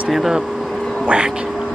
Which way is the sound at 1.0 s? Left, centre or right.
Centre.